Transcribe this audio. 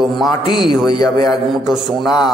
মাটি হয়ে যাবে এক মুঠো সোনা।